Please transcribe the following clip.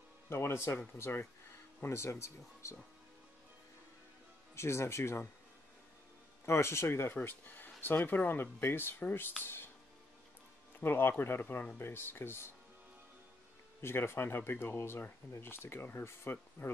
No, 1 7th, I'm sorry. 1 7th scale, so. She doesn't have shoes on. Oh, I should show you that first. So let me put her on the base first. A little awkward how to put on her base, because you just got to find how big the holes are, and then just stick it on her foot, her